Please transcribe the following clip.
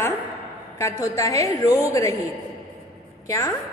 का अर्थ होता है रोग रहित। क्या?